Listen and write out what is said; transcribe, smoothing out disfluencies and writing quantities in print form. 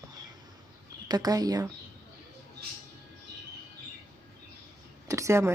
Вот такая я. Друзья мои.